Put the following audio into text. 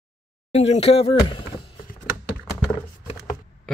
Engine cover.